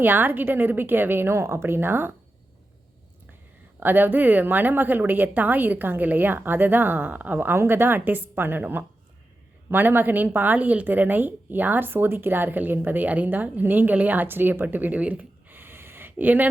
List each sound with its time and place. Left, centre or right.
0.0 s speech: right
3.8 s speech: right